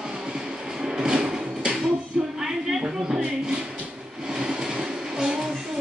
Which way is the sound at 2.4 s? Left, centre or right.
Centre.